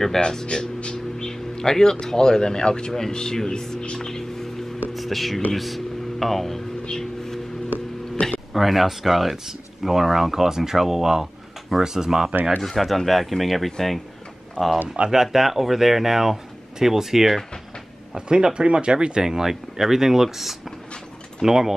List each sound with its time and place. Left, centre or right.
0.2 s speech: centre
3.8 s a sound: centre
4.9 s speech: centre
6.8 s vehicle: centre
8.2 s a sound: left
8.5 s speech: centre
12.6 s speech: centre
14.6 s speech: centre
15.0 s speech: right
15.3 s speech: centre
18.1 s speech: right